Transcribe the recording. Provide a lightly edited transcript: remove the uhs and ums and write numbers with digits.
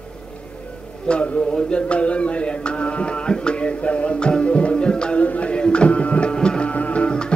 సరోజదళ నయనా Keshava సరోజదళ నయనా.